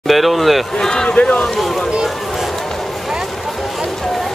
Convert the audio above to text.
내려오는 애. 네, 저기 내려오는 거.